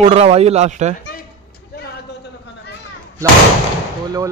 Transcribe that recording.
उड़ रहा भाई, लास्ट है। लो।